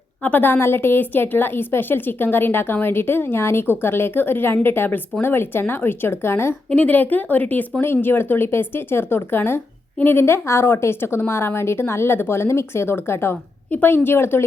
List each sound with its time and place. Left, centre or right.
0.2 s a woman's voice: left
6.7 s a woman's voice: centre